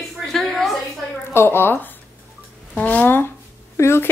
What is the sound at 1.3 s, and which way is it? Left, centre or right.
Speech, left.